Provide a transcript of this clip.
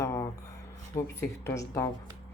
Так, хлопці, хто ждав.